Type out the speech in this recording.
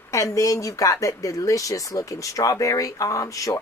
And then you've got that delicious looking strawberry shortbread.